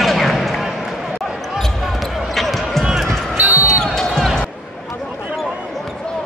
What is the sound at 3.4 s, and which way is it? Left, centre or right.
Basketball bounce, right.